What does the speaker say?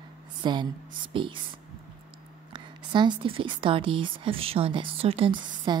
Zen space. Scientific studies have shown that certain Zen